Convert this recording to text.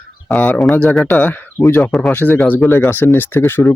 আর ওনার জায়গাটা ওই যে অপর পাশে যে গাছগুলো, গাছের নিচ থেকে শুরু।